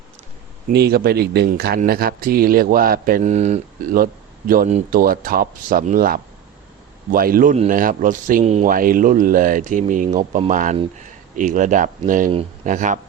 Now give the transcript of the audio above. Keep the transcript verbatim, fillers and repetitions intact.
นี่ก็เป็นอีกหนึ่งคันนะครับ ที่เรียกว่าเป็น รถยนต์ตัวท็อปสำหรับ วัยรุ่นนะครับ รถซิ่งวัยรุ่นเลยที่มีงบประมาณอีกระดับหนึ่งนะครับ